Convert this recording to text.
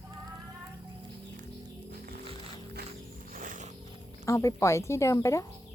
เอาไปปล่อยที่เดิมไปเด้อ